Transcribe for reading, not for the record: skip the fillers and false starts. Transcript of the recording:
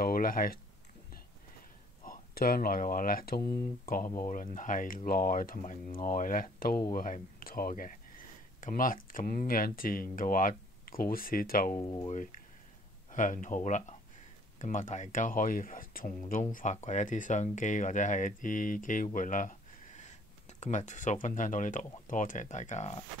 到咧喺將來嘅話咧，中國無論係內同埋外咧，都會係唔錯嘅。咁啦，咁樣自然嘅話，股市就會向好啦。咁啊，大家可以從中發掘一啲商機或者係一啲機會啦。今日就分享到呢度，多謝大家。